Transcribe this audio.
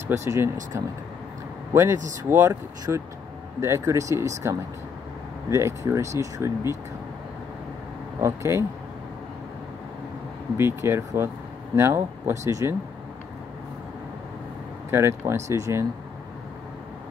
Position is coming. When it is work, should the accuracy is coming. The accuracy should be come. Okay, be careful. Now position, correct position.